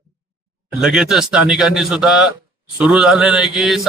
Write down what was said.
लगेचच स्थानिकांनी सुद्धा सुरू झाले नाही की.